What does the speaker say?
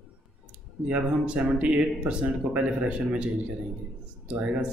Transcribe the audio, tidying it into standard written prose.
जी अब हम 78% को पहले फ्रैक्शन में चेंज करेंगे तो आएगा।